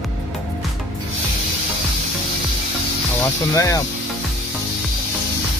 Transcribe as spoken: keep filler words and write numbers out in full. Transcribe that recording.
आवाज़ सुन रहे हैं आप?